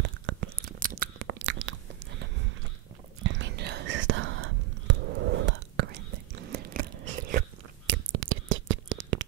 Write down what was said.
Let me just pluck right there.